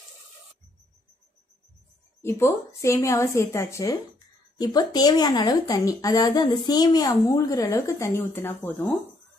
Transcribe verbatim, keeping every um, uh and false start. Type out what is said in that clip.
இப்போ சேமியாவை சேர்த்தாச்சு. இப்போ தேவையான அளவு தண்ணி, அதாவது அந்த சேமியா மூழ்கிற அளவுக்கு தண்ணி ஊற்றினா போதும்.